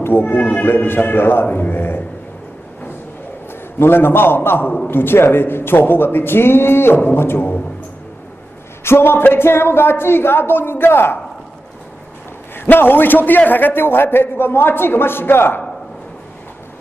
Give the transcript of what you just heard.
tuˬ awˬ pon loˍ leh G'uiˬsha peu laˇ ve yoˬ. Nawˬ leh ngaˬ maˇ awˬ naˆ hoꞈ tuˬ chehˇ ve chaw awˬ pon kaꞈ teꞈ chiˉ awˬ bon maˇ cawˬ. Shu a ma hpehꞈ chehˇ ve k'oˆ kaꞈ a ciˉ kaꞈ a dawˇ nyi gaˇ. Naˆ hoꞈ ve chaw teˇ g'aˇ hk'aˬ hk'e te k'o hk'aˬ hk'e hpehꞈ tuˬ kaꞈ nawˬ a ciˉ kaꞈ maˇ shiˍ gaˇ.